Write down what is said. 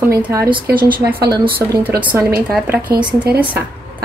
Comentários que a gente vai falando sobre introdução alimentar para quem se interessar.